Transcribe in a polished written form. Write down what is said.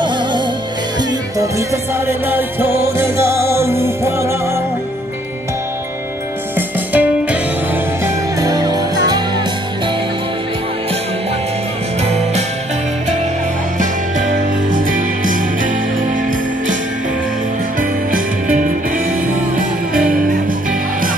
きっと満たされないと願うから。